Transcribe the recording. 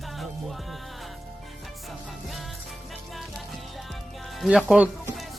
Yakult.